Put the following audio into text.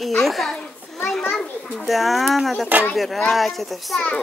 Их. Да, надо поубирать это все.